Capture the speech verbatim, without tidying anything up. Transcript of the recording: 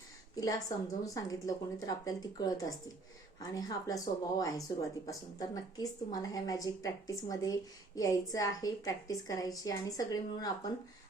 तिला समजावून सांगितलं कोणी तर आपल्याला ती कळत असते आणि हा आपला स्वभाव आहे सुरुवातीपासून. तर नक्कीच तुम्हाला ह्या मॅजिक प्रॅक्टिसमध्ये यायचं आहे, प्रॅक्टिस करायची आणि सगळे मिळून आपण.